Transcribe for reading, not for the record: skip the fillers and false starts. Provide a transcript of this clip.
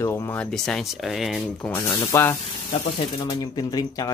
Mga designs and kung ano-ano pa. Tapos ito naman yung pinrint niya.